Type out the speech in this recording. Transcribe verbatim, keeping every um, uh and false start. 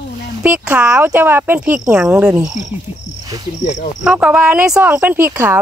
พริกขาวจะว่าเป็นพริกหยังเด้อนี่ เดี๋ยวกินเบียร์ก็เอา เฮาก็ว่าในซองเป็นพริกขาว